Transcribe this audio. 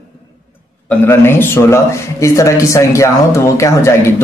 15 नहीं 16, इस तरह की संख्या हो तो वो क्या हो जाएगी?